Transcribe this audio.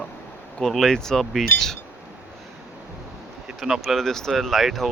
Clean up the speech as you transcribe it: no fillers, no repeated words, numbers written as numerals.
कोरलईचा beach. इथून आपल्याला दिसतोय लाईट हाऊस.